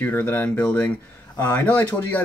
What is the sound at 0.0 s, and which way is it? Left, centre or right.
Speech, left.